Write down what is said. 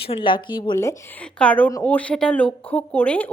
ভীষণ লাকি বলে, কারণ ও সেটা লক্ষ্য করে।